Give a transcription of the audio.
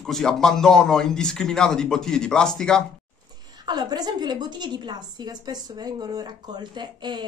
Così, abbandono indiscriminato di bottiglie di plastica? Allora, per esempio le bottiglie di plastica spesso vengono raccolte e